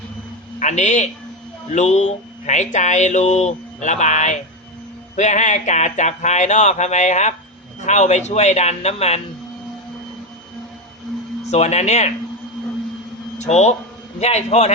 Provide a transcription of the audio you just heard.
อันนี้ รูหายใจรูระบาย เพื่อให้อากาศจากภายนอกทำไมครับ เข้าไปช่วยดันน้ำมัน ส่วนอันเนี้ย โชคไม่ใช่โทษ